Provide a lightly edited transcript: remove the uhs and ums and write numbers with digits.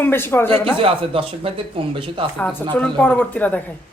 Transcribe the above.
কম বেশি করা যাবে না? কিছু আছে দর্শক ভাইদের কম বেশি তো আছে। আচ্ছা, চলুন পরবর্তীটা দেখাই।